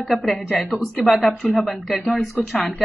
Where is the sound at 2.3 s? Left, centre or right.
Left.